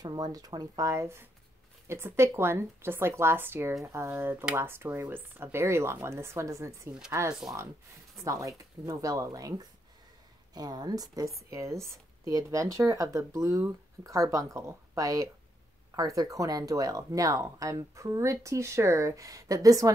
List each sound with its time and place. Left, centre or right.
0.0 s speech: right
0.8 s speech: right
8.5 s speech: right
11.5 s speech: right